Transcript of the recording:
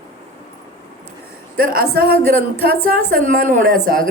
तर असा हा ग्रंथाचा सन्मान होण्याचा.